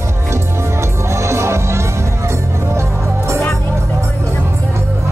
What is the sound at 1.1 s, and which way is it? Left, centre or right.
Music, right.